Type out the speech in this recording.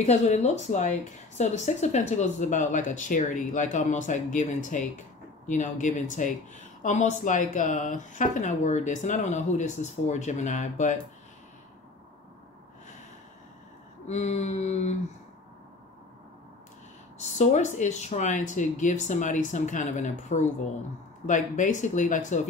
Because what it looks like, so the Six of Pentacles is about like a charity, like almost like give and take, you know, give and take. Almost like, how can I word this? And I don't know who this is for, Gemini, but Source is trying to give somebody some kind of an approval. Like basically, like, so if